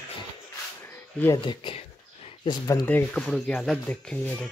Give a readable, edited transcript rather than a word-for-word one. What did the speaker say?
ये देखें, इस बंदे के कपड़ों की हालत देखें, ये देखें।